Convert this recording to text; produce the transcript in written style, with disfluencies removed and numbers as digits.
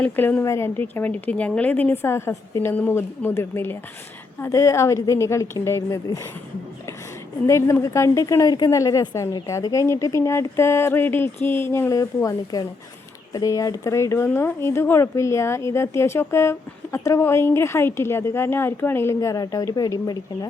കളിക്കലൊന്നും വരാണ്ടിരിക്കാൻ വേണ്ടിയിട്ട് ഞങ്ങൾ ഇതിന് സാഹസത്തിനൊന്നും മുതിർന്നില്ല. അത് അവർ തന്നെ കളിക്കണ്ടായിരുന്നത്. എന്തായാലും നമുക്ക് കണ്ടിരിക്കണവർക്ക് നല്ല രസമാണ് കേട്ടോ. അത് കഴിഞ്ഞിട്ട് പിന്നെ അടുത്ത റൈഡിലേക്ക് ഞങ്ങൾ പോകാൻ നിൽക്കുകയാണ്. അപ്പോൾ ദേ അടുത്ത റൈഡ് വന്നു. ഇത് കുഴപ്പമില്ല, ഇത് അത്യാവശ്യമൊക്കെ അത്ര ഭയങ്കര ഹൈറ്റില്ല, അത് കാരണം ആർക്ക് വേണമെങ്കിലും കയറാം കേട്ടോ, ഒരു പേടിയും പേടിക്കണ്ട.